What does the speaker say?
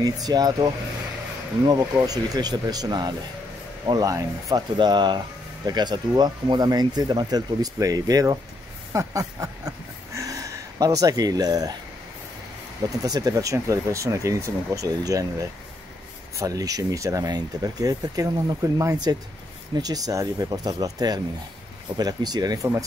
Iniziato un nuovo corso di crescita personale online fatto da casa tua, comodamente davanti al tuo display, vero? Ma lo sai che l'87% delle persone che iniziano un corso del genere fallisce miseramente? Perché? Perché non hanno quel mindset necessario per portarlo al termine o per acquisire le informazioni.